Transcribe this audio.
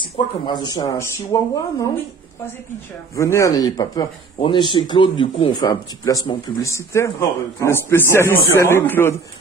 C'est quoi comme race de chien? Un chihuahua, non? Oui, croisé pincher. Venez, hein, n'ayez pas peur. On est chez Claude, du coup, on fait un petit placement publicitaire. Le spécialiste, salut Claude.